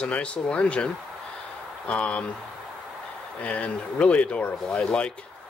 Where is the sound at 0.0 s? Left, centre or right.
Left.